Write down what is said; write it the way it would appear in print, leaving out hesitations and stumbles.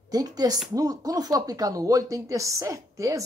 Tem que ter, quando for aplicar no olho, tem que ter certeza.